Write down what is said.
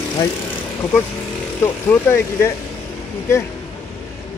はい、ここと豊田駅で見て。